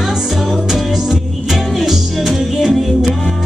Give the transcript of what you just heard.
I'm so thirsty, give me sugar, give me wine.